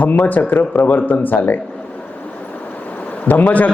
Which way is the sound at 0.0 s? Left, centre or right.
Left.